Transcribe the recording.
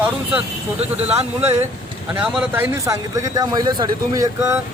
वाढून सर छोटे छोटे लहान मुलं आहे आणि आम्हाला ताईंनी सांगितलं की त्या महिलेसाठी तुम्ही एक.